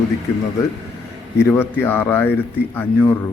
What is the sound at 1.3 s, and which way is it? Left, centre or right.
A man's voice, centre.